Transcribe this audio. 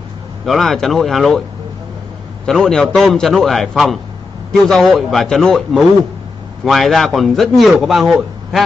Đó là chắn hội Hà Nội, chắn hội Nèo Tôm, chắn hội Hải Phòng, Tiêu Giao hội và chắn hội MU. Ngoài ra còn rất nhiều các bang hội khác.